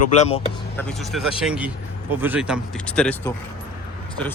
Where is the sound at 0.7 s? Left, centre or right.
Centre.